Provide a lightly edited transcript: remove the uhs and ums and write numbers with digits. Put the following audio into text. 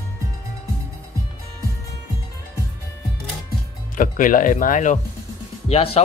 Cực kỳ là êm ái luôn. Giá 6.